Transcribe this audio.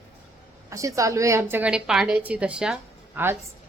अशी चालू आहे आमच्याकडे पाण्याची दशा आज.